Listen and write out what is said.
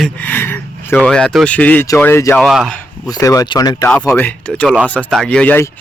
তো এত সিঁড়ি চড়ে যাওয়া বুঝতে পারছো অনেক টাফ হবে। তো চলো আস্তে আস্তে এগিয়ে যাই।